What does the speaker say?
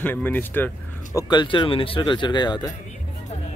Minister और culture minister, culture का याद है।